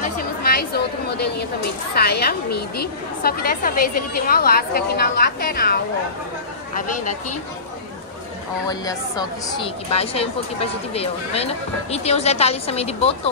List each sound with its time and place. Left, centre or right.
0.0 s chatter: left
2.0 s a woman's voice: left
8.6 s speech: centre